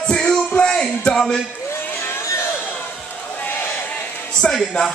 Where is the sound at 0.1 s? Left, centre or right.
Centre.